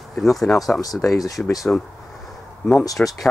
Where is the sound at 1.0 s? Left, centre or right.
Left.